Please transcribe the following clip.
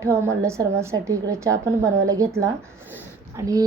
ठेवा म्हणलं सर्वांसाठी. इकडे चहा पण बनवायला घेतला आणि.